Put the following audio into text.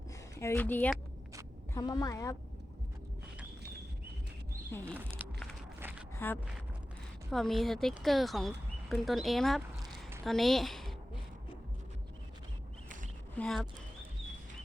LED ครับ ทำมาใหม่ครับ นี่ ครับ ก็มีสติกเกอร์ของเป็นตนเองนะครับ ตอนนี้ นะครับ